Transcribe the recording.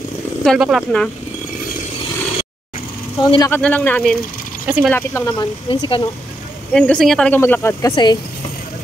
12 o'clock na. So, nilakad na lang namin. Kasi malapit lang naman. Yun si Kano. And gusto niya talaga maglakad kasi.